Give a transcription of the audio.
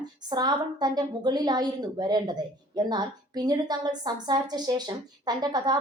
ശ്രാവൺ തന്റെ മുകളിലായിരുന്നു വരേണ്ടത്. എന്നാൽ പിന്നീട് തങ്ങൾ സംസാരിച്ച ശേഷം തന്റെ.